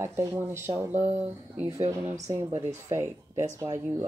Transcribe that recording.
Like they want to show love. You feel what I'm saying? But it's fake. That's why you